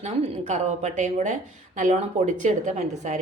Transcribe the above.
കറുവപ്പട്ടയും കൂടെ നല്ലോണം പൊടിച്ചെടുത്ത പഞ്ചസാര.